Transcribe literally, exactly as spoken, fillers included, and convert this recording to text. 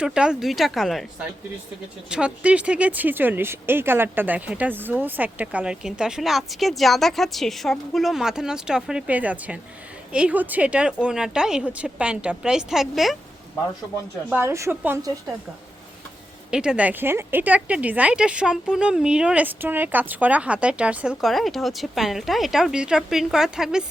Total দুইটা colour. সাঁইত্রিশ থেকে ছেচল্লিশ। ছত্রিশ থেকে ছিচল্লিশ। এই কালারটা দেখে, এটা জোস একটা কালার কিন্তু। আসলে আজকে যা দেখাচ্ছি সবগুলো মাথা নষ্ট অফারে পেয়ে যাচ্ছেন। এই হচ্ছে এটার ওড়নাটা, এই হচ্ছে প্যান্টটা। প্রাইস থাকবে বারোশো পঞ্চাশ। বারোশো পঞ্চাশ টাকা। এটা দেখেন, এটা একটা ডিজাইন, এটা সম্পূর্ণ মিরর স্টোনের কাজ করা, হাতায় টার্সেল করা। এটা হচ্ছে প্যানেলটা, এটাও ডিজিটাল প্রিন্ট করা থাকবে।